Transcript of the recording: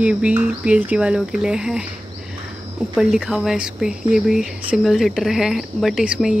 ये भी PhD वालों के लिए है, ऊपर लिखा हुआ है इस पर। ये भी सिंगल सीटर है, बट इसमें।